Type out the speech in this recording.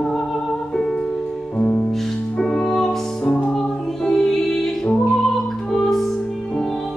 Чтоб сон ее коснулся.